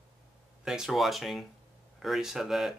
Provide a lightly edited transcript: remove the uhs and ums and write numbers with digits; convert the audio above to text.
Thanks for watching. I already said that.